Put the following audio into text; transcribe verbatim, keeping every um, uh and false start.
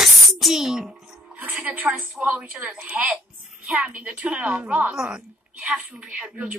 Disgusting. Looks like they're trying to swallow each other's heads. Yeah, I mean, they're doing it all wrong. You have to move your head real.